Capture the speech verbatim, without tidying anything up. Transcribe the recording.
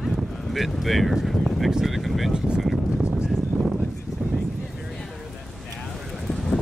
Lit there, next to the convention center.